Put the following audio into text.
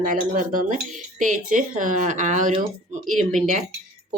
എന്നാലും ഒന്ന് വെറുതെ ഒന്ന് തേച്ച് ആ ഒരു ഇരുമ്പിന്റെ.